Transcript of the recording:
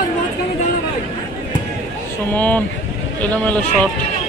সুমন এলোমেলো শট।